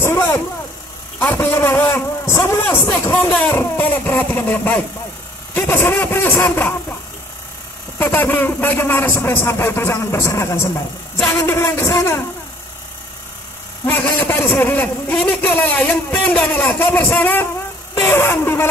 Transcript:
Surat. Artinya bahwa semua stakeholder tolong perhatikan dengan baik. Kita semua punya sampah. Tetapi bagaimana supaya sampah itu jangan berserakan sembarang. Jangan dibuang ke sana. Makanya tadi saya bilang, ini kelalaian Pemda Malaka bersama Dewan di Malaka.